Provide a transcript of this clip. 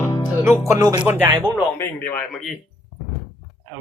ลูกคนนู้นเป็นคนจ่ายผมร้องเพลงดีว่าเมื่อกี้